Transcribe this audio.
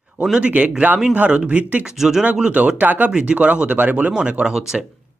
অন্যদিকে গ্রামীণ ভারত ভিত্তিক যোজনাগুলোতেও টাকা বৃদ্ধি করা হতে পারে বলে মনে করা হচ্ছে।